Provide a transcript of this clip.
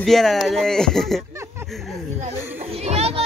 Viera la ley.